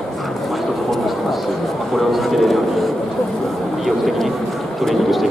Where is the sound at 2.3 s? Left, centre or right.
Centre.